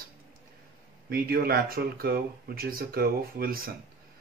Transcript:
Mediolateral curve, which is the curve of Wilson.